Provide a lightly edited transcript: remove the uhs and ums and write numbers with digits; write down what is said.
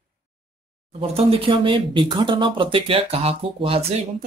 ବର୍ତ୍ତମାନ ଦେଖିବା ଆମେ ବିଘଟନ ପ୍ରତିକ୍ରିୟା କାହାକୁ କୁହାଯାଏ ଏବଂ।